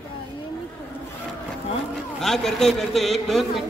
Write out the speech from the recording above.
हा, करतोय करतोय, 1-2 मिनिट.